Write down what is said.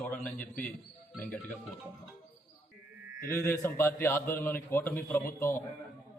చూడండి అని చెప్పి మేము గట్టిగా కోరుకుంటున్నాం. తెలుగుదేశం పార్టీ ఆధ్వర్యంలోని కూటమి ప్రభుత్వం.